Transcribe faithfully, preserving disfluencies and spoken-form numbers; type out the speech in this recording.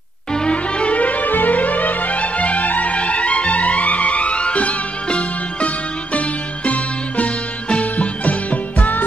(no speech)